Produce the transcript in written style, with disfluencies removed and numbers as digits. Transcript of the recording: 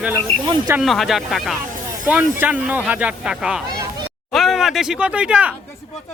55,000 টাকা, 55,000 টাকা। ও বাবা, দেশি কত এটা?